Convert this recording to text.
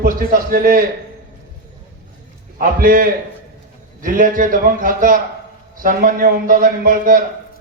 उपस्थित असलेले आपले जिल्ह्याचे दबंग खासदार सन्मान्य ओमदादा निंबाळकर.